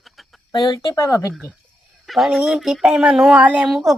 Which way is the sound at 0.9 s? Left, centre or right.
Left.